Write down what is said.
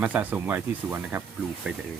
มาสะสมไว้ที่สวนนะครับ ปลูกไปเลย